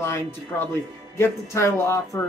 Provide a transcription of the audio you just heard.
line to probably get the title off her.